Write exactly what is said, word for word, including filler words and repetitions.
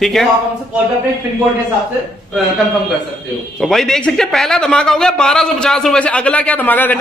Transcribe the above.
ठीक है, आप हमसे कॉल पे अपने पिन कोड के हिसाब से कंफर्म कर सकते हो। तो भाई देख सकते हैं पहला धमाका हो गया बारह सौ पचास रुपए से। अगला क्या धमाका करने?